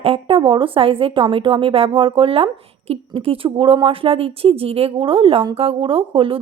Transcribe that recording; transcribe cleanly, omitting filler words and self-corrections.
একটা বড় সাইজের টমেটো আমি ব্যবহার করলাম। কিছু গুঁড়ো মশলা দিচ্ছি, জিরে গুঁড়ো, লঙ্কা গুঁড়ো, হলুদ।